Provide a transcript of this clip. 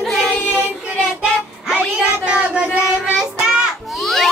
1000円くれてありがとうございました。